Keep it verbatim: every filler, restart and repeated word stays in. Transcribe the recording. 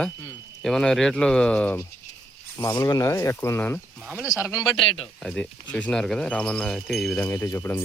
ఏమన్నా రేట్లు మామూలుగా ఉన్నాయా, ఎక్కువ ఉన్నాను? మామూలు సరుకుని బట్టి రేటు. అది చూసినారు కదా, రామన్న అయితే ఈ విధంగా అయితే చెప్పడం.